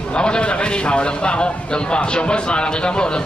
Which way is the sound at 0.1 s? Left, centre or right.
Left.